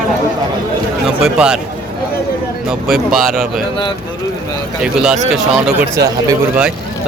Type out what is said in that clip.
90 পার, 90 পার হবে। এগুলো আজকে সংগ্রহ করছে হাবিবুর ভাই। তো।